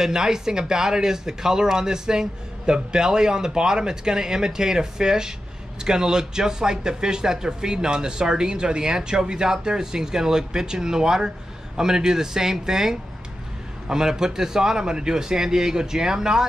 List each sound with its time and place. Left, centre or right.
0.0 s speech: centre